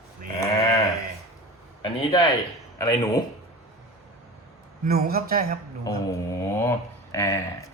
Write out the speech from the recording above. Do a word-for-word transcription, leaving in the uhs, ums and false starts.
นี่ อ่า อันนี้ได้อะไรหนู หนูครับใช่ครับหนู โอ้ ครับ อ่า